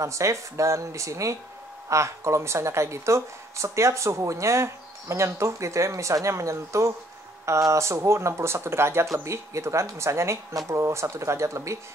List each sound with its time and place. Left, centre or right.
0.0 s a woman's voice: right